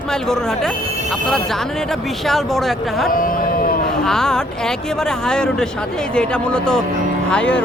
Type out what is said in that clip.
Mile গরুর হাটে। আপনারা জানেন এটা বিশাল বড় একটা হাট। হাট একেবারে হাইওয়ে রোডের সাথে। এই যে এটা মূলত হাইওয়ে।